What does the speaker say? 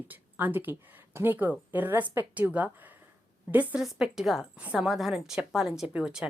అందుకే నీకు ఇర్రెస్పెక్టివ్గా, డిస్రెస్పెక్ట్గా సమాధానం చెప్పాలని చెప్పి వచ్చాను.